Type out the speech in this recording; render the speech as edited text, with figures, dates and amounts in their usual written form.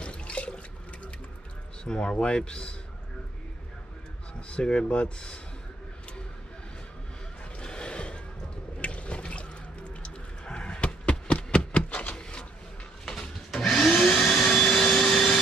Some more wipes, some cigarette butts.